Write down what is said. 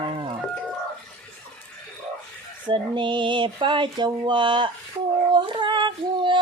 เสน่ห์ปลายจวักผู้รัก